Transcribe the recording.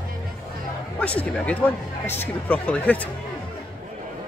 This is going to be a good one. This is going to be properly good.